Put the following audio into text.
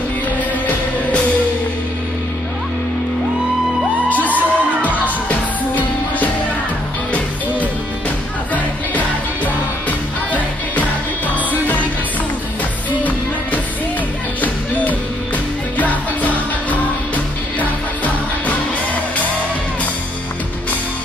Je sais, mais moi je m'en fous, moi j'ai un rendez-vous avec les gars du coin, avec les gars du coin. Ce n'est garçon, la fille, mettre fille à genoux. Fais gaffe à toi maman, fais gaffe à toi maman.